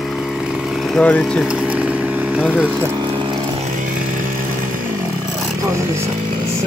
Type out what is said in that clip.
Gari chi.